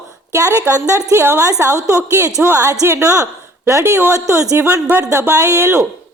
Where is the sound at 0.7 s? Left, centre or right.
Right.